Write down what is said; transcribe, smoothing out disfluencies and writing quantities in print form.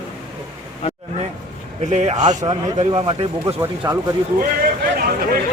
એમને એટલે હાર સહન નહીં કરવા માટે બોગસ વોટિંગ ચાલુ કર્યું હતું.